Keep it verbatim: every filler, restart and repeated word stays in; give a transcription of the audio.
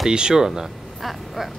Are you sure on that? Uh,